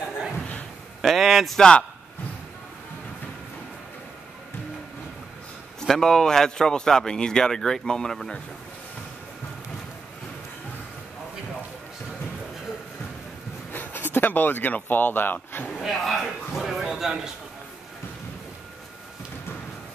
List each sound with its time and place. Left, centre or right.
1.0 s a man's voice: centre
1.6 s a man's voice: centre
5.8 s a man's voice: centre
13.7 s speech: left
15.8 s a man's voice: centre